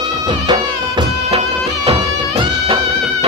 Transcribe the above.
(no speech)